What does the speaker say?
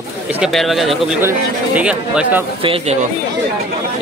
इसके पैर वगैरह देखो बिल्कुल, ठीक है। और इसका फेस देखो।